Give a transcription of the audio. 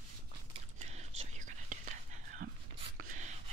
So you're gonna do that. Um,